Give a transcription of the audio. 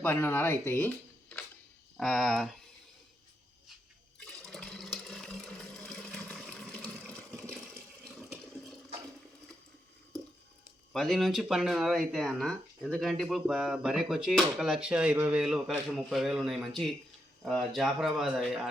12.5 అవుతాయి. 10 నుంచి 12.5 అవుతాయి అన్న. ఎందుకంటే ఇప్పుడు బర్రెకి వచ్చి 1,20,000, 1,30,000 ఉన్నాయి. మంచి జాఫరాబాద్.